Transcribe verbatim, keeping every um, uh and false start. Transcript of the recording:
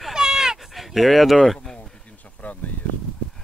Я думаю, По-моему, петин шафранный ешь.